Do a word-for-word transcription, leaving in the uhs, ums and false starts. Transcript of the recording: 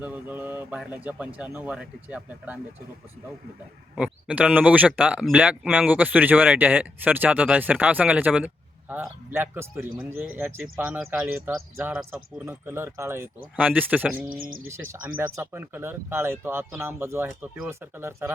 जवळजवळ बाहेरल्या जपानच्या नऊ व्हरायटीचे आपल्याकडे आंब्याचे रोपं सुद्धा उपलब्ध आहेत. ओके. मित्रांनो, बघू शकता, ब्लॅक मँगो कस्तुरीची व्हरायटी आहे, सरच्या हातात आहे. सर, काय सांगाल ह्याच्याबद्दल? हा ब्लॅक कस्तुरी म्हणजे याचे पानं काळे येतात, झाडाचा पूर्ण कलर काळा येतो. हां, दिसतं सर. आणि विशेष आंब्याचा पण कलर काळा येतो. आतून आंबा जो आहे तो पिवळसर कलरचा.